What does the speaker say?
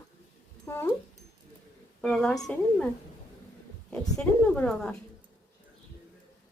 Hı? Buralar senin mi? Hep senin mi buralar?